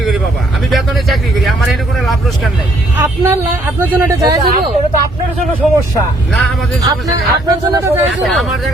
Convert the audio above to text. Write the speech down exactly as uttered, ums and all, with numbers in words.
করি বাবা, আমি বেতনে চাকরি করি, আমার এখানে কোনো লাভ লোকসান নাই। আপনার লা- আপনার জন্য এটা জায়েজ হবো? এটা তো আপনার জন্য সমস্যা। না, আমাদের আপনার আপনার জন্য এটা জায়েজ হবো? আমার।